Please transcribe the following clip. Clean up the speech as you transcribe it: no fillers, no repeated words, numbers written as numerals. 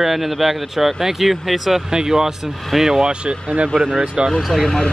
End in the back of the truck. Thank you, Asa. Thank you, Austin. We need to wash it and then put it in the race car. It looks like it might have